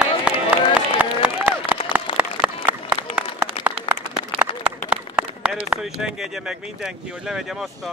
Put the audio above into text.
Először is engedje meg mindenki, hogy levegyem azt a